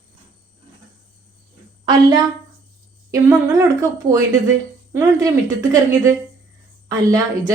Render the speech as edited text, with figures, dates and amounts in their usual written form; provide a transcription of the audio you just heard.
അല്ല ഇമ്മ, നിങ്ങളെവിടേക്കാ പോയത്? നിങ്ങളെന്തിനാ മുറ്റത്തേക്ക് ഇറങ്ങിയത്? അല്ല, ഇജ.